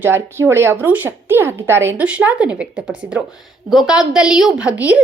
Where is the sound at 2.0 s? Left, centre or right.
Centre.